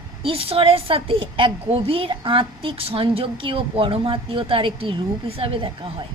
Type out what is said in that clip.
ঈশ্বরের সাথে এক গভীর আত্মিক সংযোগকেও পরমাত্মীয়তার একটি রূপ হিসাবে দেখা হয়।